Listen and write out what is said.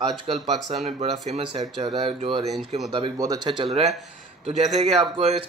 आजकल पाकिस्तान में बड़ा फेमस सेट चल रहा है जो रेंज के मुताबिक बहुत अच्छा चल रहा है। तो जैसे कि आपको इस